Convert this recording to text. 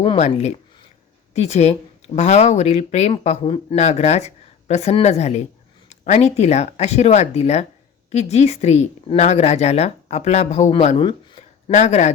मानले. तिचे भावावरील प्रेम पाहून नागराज प्रसन्न झाले आणि तिला आशीर्वाद दिला की जी स्त्री नागराजाला आपला भाऊ मानून नागराज.